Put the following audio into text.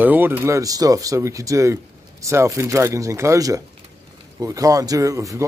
I ordered a load of stuff so we could do Sailfin Dragon's enclosure, but we can't do it if we've got